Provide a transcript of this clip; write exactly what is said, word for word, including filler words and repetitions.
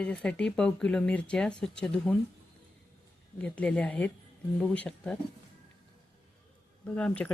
त्याच्यासाठी पाव किलो मिरच्या स्वच्छ धुवून घेतलेल्या आहेत, तुम्ही बघू शकता. बघा आमच्याकडे.